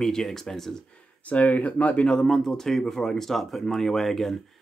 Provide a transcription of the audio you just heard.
Immediate expenses. So it might be another month or two before I can start putting money away again.